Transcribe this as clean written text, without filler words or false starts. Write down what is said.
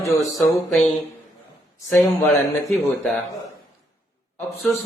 જો સૌ કંઈ સંયમવાળા નથી હોતા. અફસોસ.